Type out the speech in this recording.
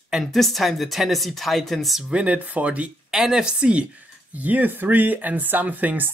And this time the Tennessee Titans win it for the NFC. Year 3 and something's